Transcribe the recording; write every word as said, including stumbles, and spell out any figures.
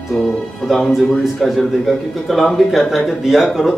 तो खुदावंद ज़रूर इसका अजर देगा, क्योंकि कलाम भी कहता है कि दिया करो।